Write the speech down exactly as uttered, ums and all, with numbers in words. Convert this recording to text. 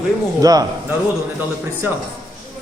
Вимогу Да. народу, вони дали присягу.